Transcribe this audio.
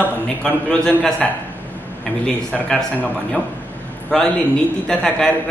भन्ने कन्क्लुजनका साथ हामीले सरकारसँग भन्यौँ र अहिले नीति तथा कार्यक्रम।